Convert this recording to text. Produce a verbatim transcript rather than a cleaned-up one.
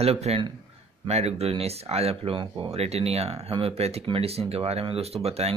Hello friend, मैं doctor Dinesh आज आप लोगों को रेटिनिया होम्योपैथिक मेडिसिन के बारे में दोस्तों बताएंगे।